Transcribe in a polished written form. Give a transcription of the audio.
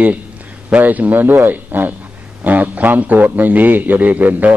ไฟเสมอด้วย ความโกรธไม่มีอย่าได้เป็นต้น